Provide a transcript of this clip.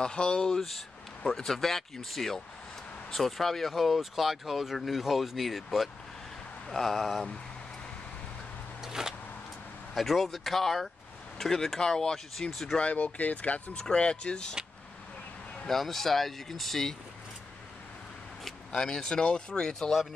A hose, or it's a vacuum seal. So it's probably a hose, clogged hose, or new hose needed. But I drove the car, took it to the car wash. It seems to drive okay. It's got some scratches down the sides, you can see. I mean, it's an 03, it's 11